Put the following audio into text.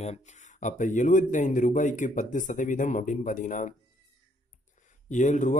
அப்போ 75 ரூபாய்க்கு 10% அப்படின்னு பார்த்தீங்கன்னா 7 ரூபா.